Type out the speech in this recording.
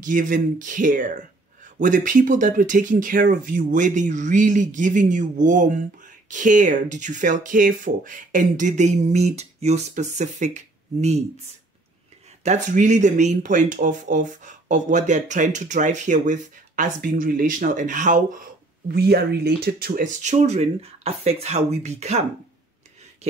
Given care? Were the people that were taking care of you, were they really giving you warm care? Did you feel cared for? And did they meet your specific needs? That's really the main point of what they're trying to drive here with us being relational, and how we are related to as children affects how we become.